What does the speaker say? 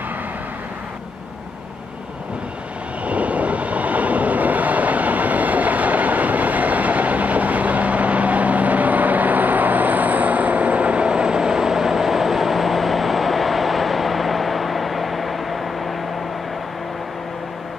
(no speech)